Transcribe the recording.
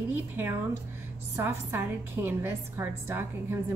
80-pound soft-sided canvas cardstock. It comes in